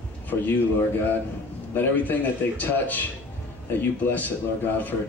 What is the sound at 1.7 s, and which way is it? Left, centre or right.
Speech, left.